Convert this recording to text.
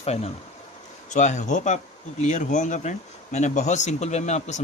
Final. So I hope आपको clear हुआ होगा फ्रेंड, मैंने बहुत सिंपल वे में आपको।